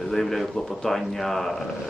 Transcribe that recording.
Заявляю клопотання.